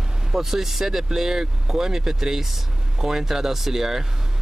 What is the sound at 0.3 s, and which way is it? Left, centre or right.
Speech, centre.